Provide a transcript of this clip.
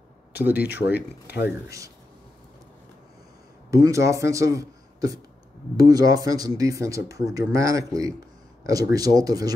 to the Detroit Tigers. Boone's offense and defense improved dramatically as a result of his